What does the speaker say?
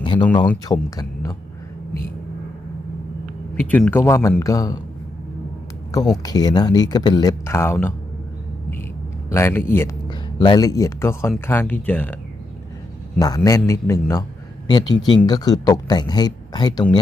ให้น้องๆชมกันเนาะ นี่ พี่จุนก็ว่ามันก็โอเคนะอันนี้ก็เป็นเล็บเท้าเนาะ นี่รายละเอียดก็ค่อนข้างที่จะ หนาแน่นนิดนึงเนาะเนี่ยจริงๆก็คือตกแต่งให้ตรงเนี้ย